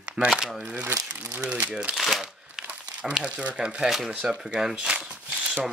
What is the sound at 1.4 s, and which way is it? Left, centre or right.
Speech, right.